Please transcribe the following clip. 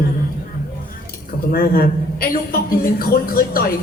ขอบคุณมากครับ ไอ้ลุงป๊อกนี่มีคนเคยต่อย